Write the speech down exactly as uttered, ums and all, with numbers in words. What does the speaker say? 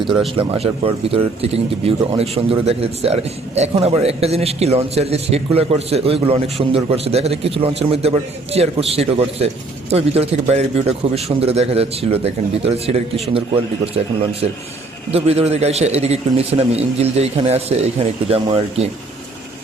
ভিতরে আসলাম, আসার পর ভিতরের থেকে কিন্তু ভিউটা অনেক সুন্দর দেখা যাচ্ছে। আর এখন আবার একটা জিনিস কি, লঞ্চের যে সিটগুলো করছে ওইগুলো অনেক সুন্দর করছে দেখা যায়। কিছু লঞ্চের মধ্যে আবার চেয়ার করছে, সিটও করছে। তো ভিতরে থেকে বাইরের ভিউটা খুবই সুন্দর দেখা যাচ্ছিল। দেখেন ভিতরের সিটের কি সুন্দর কোয়ালিটি করছে এখন লঞ্চের। তো ভিতরে থেকে এসে এদিকে একটু নিচে নামি, ইঞ্জিল যেইখানে আছে এখানে একটু যাবো আর কি।